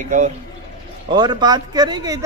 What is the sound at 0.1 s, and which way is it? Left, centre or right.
Speech, right.